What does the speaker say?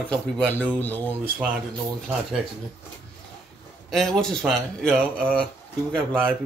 A couple people I knew, no one responded, no one contacted me. And which is fine, you know, people got lives.